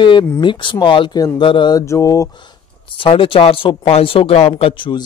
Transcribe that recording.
Mix माल के अंदर जो 450-500 ग्राम का चूज़ा।